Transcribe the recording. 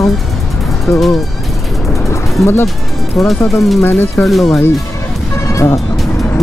हूँ, तो मतलब थोड़ा सा तो मैनेज कर लो भाई।